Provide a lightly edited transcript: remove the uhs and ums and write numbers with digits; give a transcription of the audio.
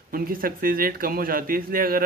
उनकी success rate कम हो जाती है। इसलिए अगर